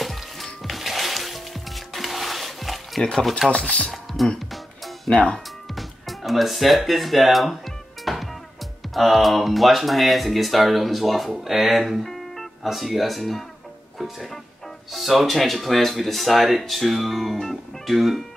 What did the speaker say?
Get a couple tosses. Now, I'm gonna set this down, wash my hands, and get started on this waffle. And I'll see you guys in a quick second. So, change of plans, we decided to do